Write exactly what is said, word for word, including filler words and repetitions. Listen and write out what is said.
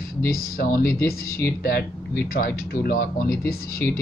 This only this sheet that we tried to lock, only this sheet.